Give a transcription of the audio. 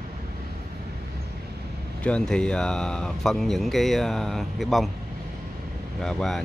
Trên thì phân những cái bông và.